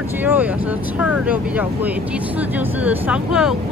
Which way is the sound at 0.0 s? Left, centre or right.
Centre.